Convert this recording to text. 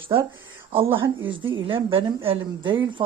Allah'ın izniyle benim elim değil.